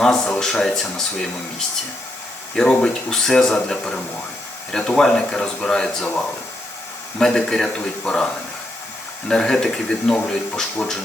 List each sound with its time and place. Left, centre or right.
0.0 s speech: centre
7.2 s speech: centre
9.3 s speech: centre